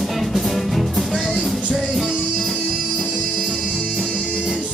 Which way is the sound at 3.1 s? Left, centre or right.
Left.